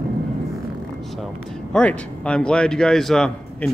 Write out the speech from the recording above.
So, all right, I'm glad you guys enjoyed.